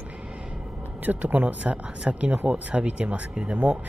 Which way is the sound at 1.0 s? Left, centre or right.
Right.